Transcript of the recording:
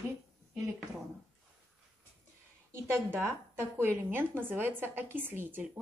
Электрона. И тогда такой элемент называется окислитель.